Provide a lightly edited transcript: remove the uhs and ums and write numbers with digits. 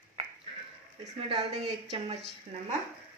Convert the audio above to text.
इसमें डाल देंगे 1 चम्मच नमक।